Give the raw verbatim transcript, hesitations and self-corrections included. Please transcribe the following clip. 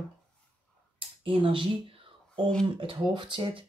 Energie om het hoofd zit.